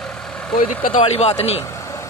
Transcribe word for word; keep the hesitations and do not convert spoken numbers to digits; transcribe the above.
कोई दिक्कत वाली बात नहीं।